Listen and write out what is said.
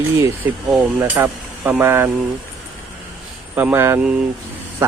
20 โอห์มนะครับ ประมาณ